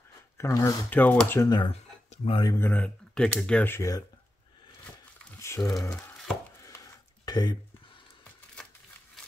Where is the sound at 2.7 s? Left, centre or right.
Centre.